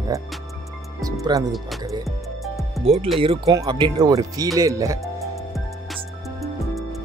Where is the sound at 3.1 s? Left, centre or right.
Centre.